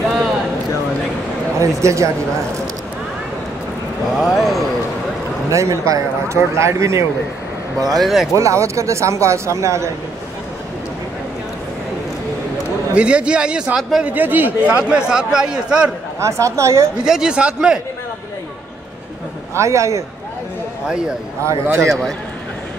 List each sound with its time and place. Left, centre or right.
1.6 s a man's voice: right
4.1 s speech: centre
5.5 s a man's voice: right
8.0 s speech: centre
8.4 s a man's voice: right
12.9 s speech: centre
14.0 s a man's voice: right
14.8 s speech: centre
16.2 s a man's voice: right
17.0 s speech: centre
19.5 s a man's voice: right
21.5 s a man's voice: right
21.8 s a man's voice: centre